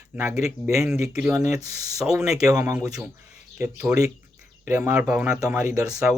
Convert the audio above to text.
નાગરિક બહેન દીકરીઓને સૌને કહેવા માગું છું કે થોડીક પ્રેમાળ ભાવના તમારી દર્શાવો.